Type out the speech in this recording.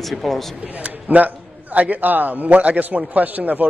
Nancy Pelosi. Now, I guess one question that voters